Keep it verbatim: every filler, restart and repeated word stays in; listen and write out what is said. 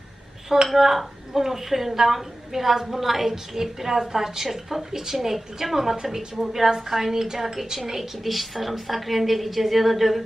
Sonra bunun suyundan biraz buna ekleyip biraz daha çırpıp içine ekleyeceğim. Ama tabii ki bu biraz kaynayacak. İçine iki diş sarımsak rendeleyeceğiz ya da dövüp.